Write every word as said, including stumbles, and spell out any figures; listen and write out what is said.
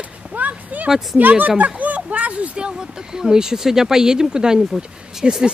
Максим, под снегом. Я вот такую базу сделал, вот такую. Мы еще сегодня поедем куда-нибудь, если